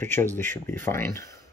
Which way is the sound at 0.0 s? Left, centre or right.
Centre.